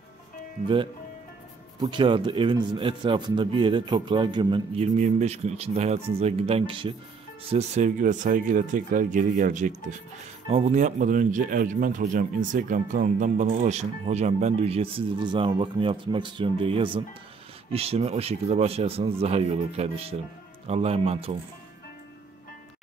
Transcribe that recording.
Ve bu kağıdı evinizin etrafında bir yere toprağa gömün. 20-25 gün içinde hayatınıza giden kişi size sevgi ve saygıyla tekrar geri gelecektir. Ama bunu yapmadan önce Ercüment Hocam Instagram kanalından bana ulaşın. Hocam ben de ücretsiz yıldızname bakımı yaptırmak istiyorum diye yazın. İşleme o şekilde başlarsanız daha iyi olur kardeşlerim. Allah'a emanet olun.